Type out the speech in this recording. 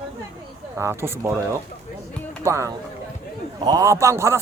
아, 토스 멀어요. 빵. 아, 빵 받았.